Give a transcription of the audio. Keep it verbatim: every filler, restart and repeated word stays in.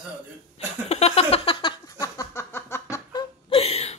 Hell, dude.